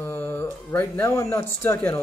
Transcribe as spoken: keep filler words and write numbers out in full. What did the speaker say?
Uh, right now I'm not stuck at all.